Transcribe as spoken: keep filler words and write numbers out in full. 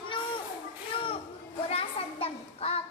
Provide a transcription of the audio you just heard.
நூ நூ புறா சத்தம். கா.